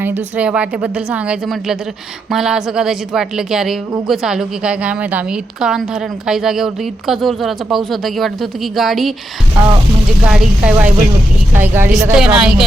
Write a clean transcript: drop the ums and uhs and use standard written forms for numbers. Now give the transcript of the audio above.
आणि दुसरं या वाटेबद्दल सांगायचं म्हटलं तर मला असं कदाचित वाटलं की अरे उगंच आलो की काय काय माहीत. आम्ही इतका अंधार आणि काही जागेवर तर इतका जोरजोराचा पाऊस होता की वाटत होतं की गाडी म्हणजे गाडी काय वायबल होती काय, गाडीला काय प्रॉब्लेम.